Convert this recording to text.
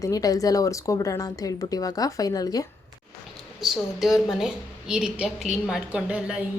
Tiles ಎಲ್ಲ ಒರೆಸ್ಕೊಬಿಡೋಣ ಅಂತ ಹೇಳ್ಬಿಟ್ಟು ಇವಾಗ ಫೈನಲ್ಗೆ. ಸೊ ದೇವ್ರ ಮನೆ ಈ ರೀತಿಯಾಗಿ ಕ್ಲೀನ್ ಮಾಡಿಕೊಂಡೆ ಎಲ್ಲ.